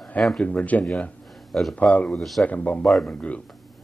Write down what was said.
Hampton, Virginia, as a pilot with the 2nd Bombardment Group.